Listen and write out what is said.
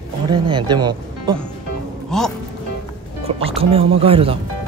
あれね、でも、あ、これ赤目アマガエルだ。